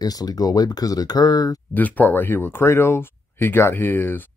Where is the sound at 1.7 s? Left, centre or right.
Left.